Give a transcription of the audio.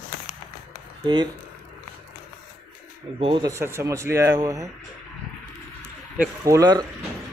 फिर बहुत अच्छा अच्छा मछली आया हुआ है। एक पोलर।